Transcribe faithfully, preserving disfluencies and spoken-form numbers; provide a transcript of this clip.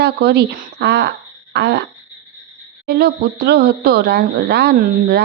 કરી. આ પહેલો પુત્ર હતો. રા.